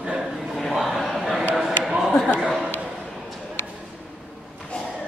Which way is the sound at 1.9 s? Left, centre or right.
Centre.